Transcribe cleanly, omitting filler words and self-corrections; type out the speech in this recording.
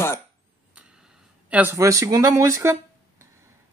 Essa foi a segunda música.